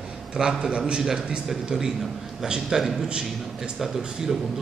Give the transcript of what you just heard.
Tratte da Luci d'Artista di Torino, la città di Buccino è stato il filo conduttore.